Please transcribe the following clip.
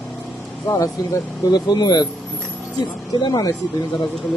Зараз він телефонує. Біля мене сіти, він зараз зателефонує.